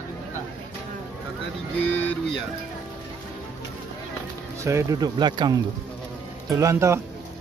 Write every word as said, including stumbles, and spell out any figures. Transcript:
Kata tiga dua ya. Saya duduk belakang tu. Tolong hantar.